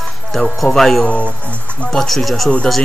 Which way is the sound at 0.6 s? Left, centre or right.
Centre.